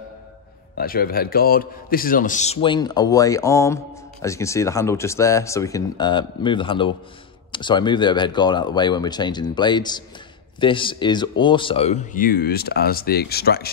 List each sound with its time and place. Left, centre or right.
0.7 s a man's voice: left